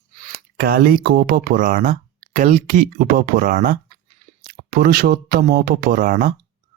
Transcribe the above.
ಕಾಲಿಕೋಪಪುರಾಣ, ಕಲ್ಕಿ ಉಪಪುರಾಣ, ಪುರುಷೋತ್ತಮೋಪಪುರಾಣ.